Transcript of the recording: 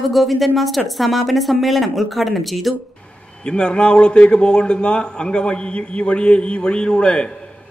Govindan master സമാപന സമ്മേളനം ഉദ്ഘാടനം ചെയ്തു. ഇന്ന് എറണാകുളത്തേക്ക് പോകേണ്ടുന്ന ഈ വഴിയിലൂടെ.